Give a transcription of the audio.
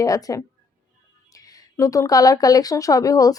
আছে। নতুন colour collection সবই।